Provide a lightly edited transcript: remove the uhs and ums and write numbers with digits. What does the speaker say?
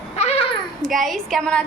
Guys, কেমন?